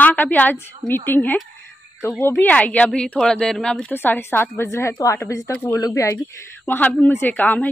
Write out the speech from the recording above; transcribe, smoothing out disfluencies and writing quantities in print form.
माँ का भी आज मीटिंग है तो वो भी आएगी अभी थोड़ा देर में। अभी तो 7:30 बज रहा है, तो 8 बजे तक वो लोग भी आएगी। वहाँ भी मुझे काम है।